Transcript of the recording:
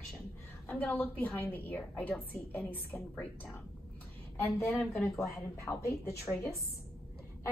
I'm gonna look behind the ear. I don't see any skin breakdown. And then I'm gonna go ahead and palpate the tragus.